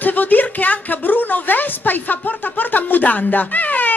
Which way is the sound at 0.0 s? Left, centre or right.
Left.